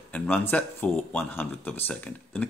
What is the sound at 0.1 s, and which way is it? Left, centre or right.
Speech, centre.